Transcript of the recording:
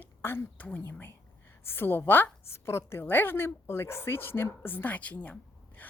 Антоніми – слова з протилежним лексичним значенням.